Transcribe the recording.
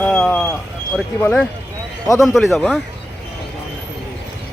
ওরে কি বলে, কদমতলি যাবো। হ্যাঁ।